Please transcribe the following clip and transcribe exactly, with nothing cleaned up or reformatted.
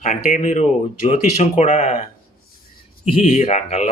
అంటే మీరు జ్యోతిష్యం కూడా? ఈ రంగంలో.